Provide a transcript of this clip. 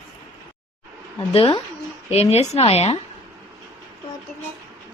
అద్దు, ఏం చేస్తున్నావయ్యా?